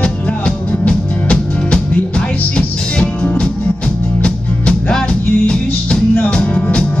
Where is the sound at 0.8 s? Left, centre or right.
Centre.